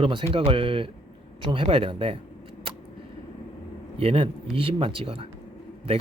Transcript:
그러면 생각을 좀 해봐야 되는데 얘는 20만 찍어놔. 내가.